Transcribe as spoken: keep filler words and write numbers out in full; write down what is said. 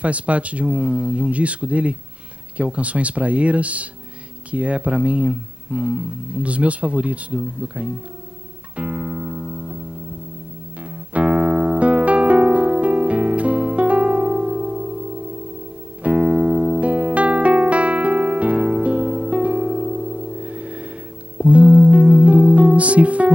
Faz parte de um, de um disco dele, que é o Canções Praieiras, que é, para mim, um, um dos meus favoritos do, do Caymmi. Quando se